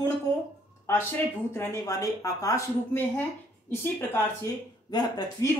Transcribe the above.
को आश्रयभूत रहने वाले आकाश रूप में है। इसी प्रकार से वह पृथ्वी।